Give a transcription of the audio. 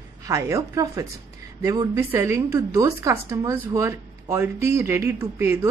higher profits. They would be selling to those customers who are already ready to pay those